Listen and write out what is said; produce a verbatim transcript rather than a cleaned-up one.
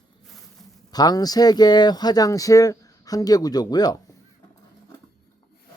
방 세 개, 화장실 한 개 구조고요.